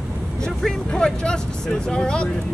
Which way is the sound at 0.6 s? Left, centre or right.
Centre.